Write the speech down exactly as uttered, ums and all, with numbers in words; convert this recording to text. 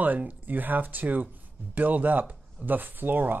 You have to build up the flora.